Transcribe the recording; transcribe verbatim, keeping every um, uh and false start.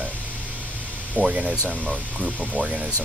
organism or group of organisms.